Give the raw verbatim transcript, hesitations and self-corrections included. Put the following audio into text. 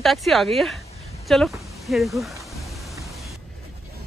Taxi आ गई है, चलो ये देखो।